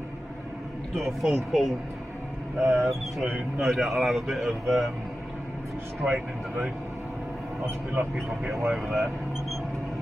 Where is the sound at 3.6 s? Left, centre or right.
Centre.